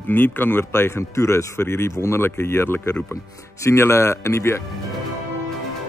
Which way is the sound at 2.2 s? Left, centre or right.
Left.